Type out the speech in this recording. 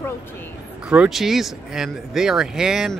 Crochi's. Crochi's, and they are hand